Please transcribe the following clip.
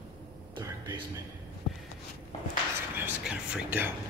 Dark basement. I was kind of freaked out.